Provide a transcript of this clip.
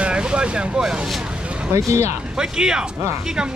来，我要上过来。飞机啊！飞机啊！机敢。